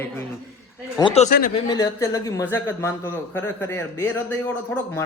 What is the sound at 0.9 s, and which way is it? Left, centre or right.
Speech, left.